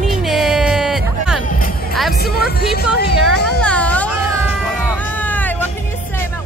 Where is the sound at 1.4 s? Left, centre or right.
Left.